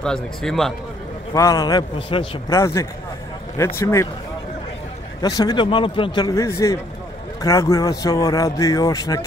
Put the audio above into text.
Praznik svima. Hvala lepo, srećan praznik. Reci mi, ja sam video malo pre na televiziji, Kragujevac ovo radi, još neki.